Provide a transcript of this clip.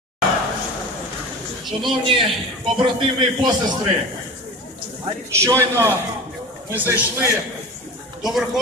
Шановні побратими і посестри, щойно ми зайшли до Верховної.